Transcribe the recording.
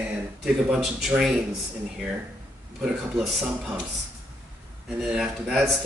And dig a bunch of drains in here, put a couple of sump pumps. And then after that's